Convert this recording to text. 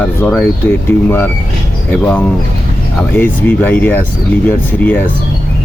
জরায়ুতে tumour এবং HB virus, liver serious.